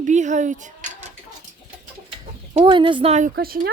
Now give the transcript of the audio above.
Бігають. Ой, не знаю, каченя.